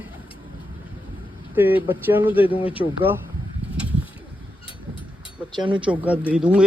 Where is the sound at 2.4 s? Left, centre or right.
Centre.